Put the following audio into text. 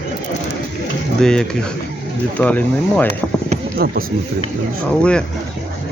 Деяких деталей немає. Надо посмотреть. Але.